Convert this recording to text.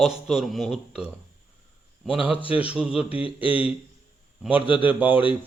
অস্তর মুহূর্ত। মনে হচ্ছে সূর্যটি এই মর্যাদে বাওড়ে।